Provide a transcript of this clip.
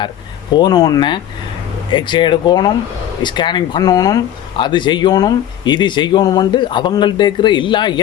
போனோடனே எக்ஸ்ரே எடுக்கணும், ஸ்கேனிங் பண்ணணும், அது செய்யணும், இது செய்யணுமெண்டு அவங்கள்ட்ட இருக்கிற எல்லா.